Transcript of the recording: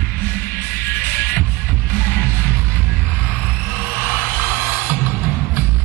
(no speech)